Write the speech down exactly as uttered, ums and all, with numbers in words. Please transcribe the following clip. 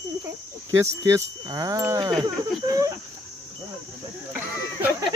Kiss, kiss. Ah.